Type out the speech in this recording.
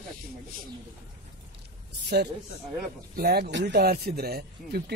Sir, flag ಉಲ್ಟಾ ಹಾರಿಸಿದ್ರೆ 50.